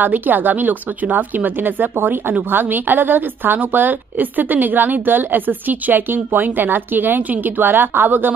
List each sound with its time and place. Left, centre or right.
0.0 s a woman's voice: right